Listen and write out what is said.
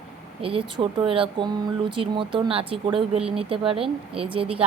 এই যে ছোট এরকম লুচির মতো নাচি করেও বেলে নিতে পারেন। এই যে এদিকে।